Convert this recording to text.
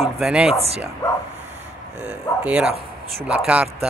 Il Venezia, che era sulla carta.